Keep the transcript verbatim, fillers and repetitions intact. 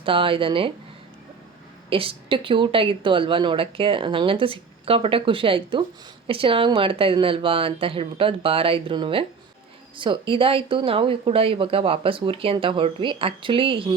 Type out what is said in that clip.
ಇದ್ದಾನೆ. ಎಷ್ಟು ಕ್ಯೂಟಾಗಿತ್ತು ಅಲ್ವಾ ನೋಡೋಕ್ಕೆ. ನನಗಂತೂ ಸಿಕ್ಕಾಪಟ್ಟೆ ಖುಷಿ ಆಯಿತು, ಎಷ್ಟು ಚೆನ್ನಾಗಿ ಮಾಡ್ತಾ ಇದ್ದಾನಲ್ವಾ ಅಂತ ಹೇಳ್ಬಿಟ್ಟು. ಅದು ಭಾರ ಇದ್ರೂ. ಸೊ ಇದಾಯಿತು. ನಾವು ಕೂಡ ಇವಾಗ ವಾಪಸ್ ಊರಿಗೆ ಅಂತ ಹೊರಟ್ವಿ. ಆ್ಯಕ್ಚುಲಿ.